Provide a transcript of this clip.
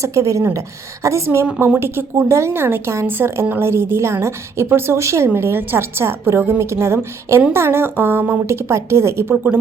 ഒക്കെ വരുന്നുണ്ട്. അതേസമയം മമ്മൂട്ടിക്ക് കുടലിനാണ് ക്യാൻസർ എന്നുള്ള രീതിയിലാണ് ഇപ്പോൾ സോഷ്യൽ മീഡിയയിൽ ചർച്ച പുരോഗമിക്കുന്നതും. എന്താണ് മമ്മൂട്ടിക്ക് പറ്റിയത്? ഇപ്പോൾ കുടുംബ